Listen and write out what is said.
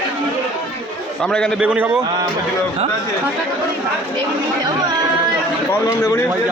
আমরা এখান থেকে বেগুনি খাবো। কম কম বেগুনি।